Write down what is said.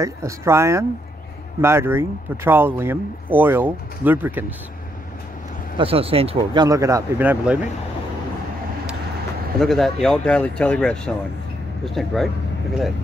Australian Motoring Petroleum Oil Lubricants. That's what it stands for. Go and look it up if you don't believe me. And look at that, the old Daily Telegraph sign. Isn't it great? Look at that.